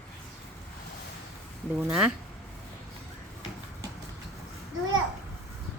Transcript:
ดูนะ ดูแล้ว